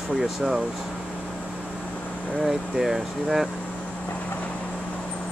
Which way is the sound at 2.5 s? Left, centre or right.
Centre.